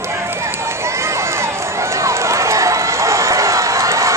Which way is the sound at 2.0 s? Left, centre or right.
Right.